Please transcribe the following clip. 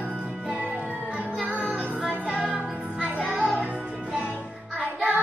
Today. I know it's today. I know it's today. I know.